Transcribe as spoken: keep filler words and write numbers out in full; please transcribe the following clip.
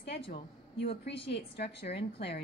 Schedule, you appreciate structure and clarity.